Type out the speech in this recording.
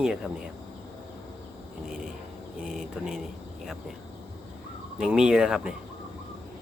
อยู่ครับนี่ครับ นี่นี่นี่ตัวนี้นี่นี่ครับเนี่ย ยังมีอยู่นะครับเนี่ย